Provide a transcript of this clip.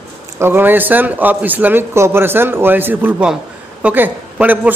Organisation of Islamic Cooperation, ওআইসির full form. ওকে, পরে।